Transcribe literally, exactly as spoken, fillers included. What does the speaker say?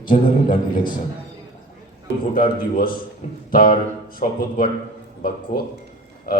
General and election. Voter দিবস, তার শপথ বাক্য।